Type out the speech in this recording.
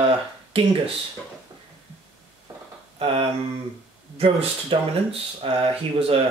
Gingas rose to dominance. He was a